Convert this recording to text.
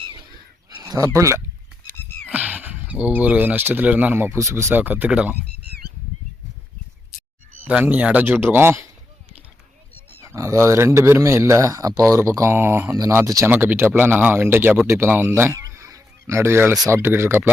தப்பு இல்லை. ஒவ்வொரு நஷ்டத்தில் இருந்தால் நம்ம புதுசு புதுசாக கற்றுக்கிடலாம். தண்ணி அடைச்சி விட்ருக்கோம். அதாவது ரெண்டு பேருமே இல்லை. அப்பா ஒரு பக்கம் அந்த நாற்று செமக்க போயிட்டாப்புல, நான் வெண்டைக்காய் போட்டு இப்போ தான் வந்தேன். நடுவே சாப்பிட்டுக்கிட்டு இருக்காப்புல.